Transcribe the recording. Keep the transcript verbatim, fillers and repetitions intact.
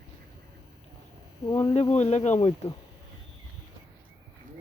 Only বইলে কাম হইতো।